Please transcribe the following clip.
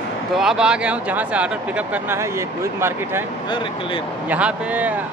तो अब आ गया हूँ जहाँ से ऑर्डर पिकअप करना है। ये क्विक मार्केट है, यहाँ पे।